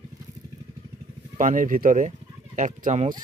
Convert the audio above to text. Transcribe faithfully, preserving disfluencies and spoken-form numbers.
পানির ভিতরে এক চামচ।